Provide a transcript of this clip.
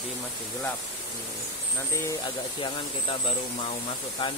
Jadi masih gelap. Nanti agak siangan kita baru mau masukkan.